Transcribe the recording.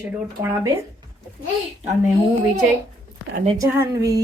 1:30, 1:45 અને હું, વિજય અને જાહ્નવી.